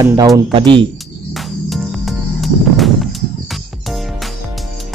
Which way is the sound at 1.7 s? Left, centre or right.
Centre.